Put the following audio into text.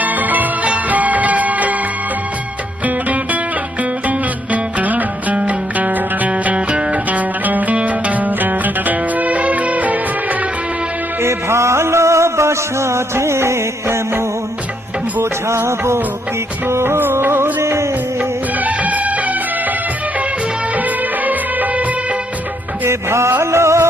এ ভালোবাসা যে কেমন বোঝাবো কি করে, এ ভালো।